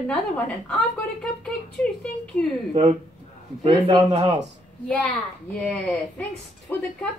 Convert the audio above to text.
Another one, and I've got a cupcake too. Thank you. They'll burn down the house. Yeah. Yeah. Thanks for the.